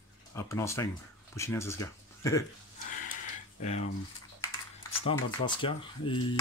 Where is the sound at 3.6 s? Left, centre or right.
Centre.